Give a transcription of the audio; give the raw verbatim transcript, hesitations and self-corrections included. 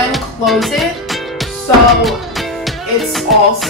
And close it so it's all